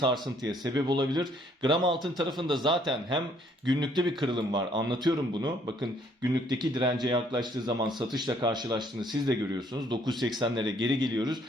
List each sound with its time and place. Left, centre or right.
0.0 s a man's voice: centre